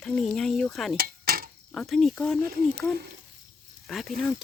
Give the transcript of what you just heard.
ทางนี้ใหญ่อยู่ค่ะนี่ เอาทางนี้ก่อน เอาทางนี้ก่อน ไปพี่น้อง